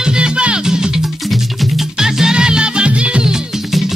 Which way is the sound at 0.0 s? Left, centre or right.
Right.